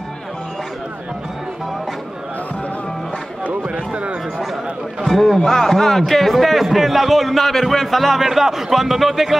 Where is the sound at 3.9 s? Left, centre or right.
Right.